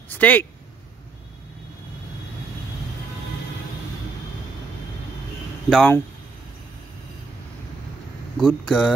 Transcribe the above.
Stay. Down. Good girl.